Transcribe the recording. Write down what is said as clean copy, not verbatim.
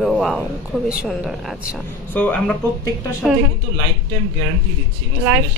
Wow, খুবই সুন্দর। আচ্ছা, সো আমরা প্রত্যেকটার সাথে কিন্তু life time guarantee দিচ্ছি। লাইফ।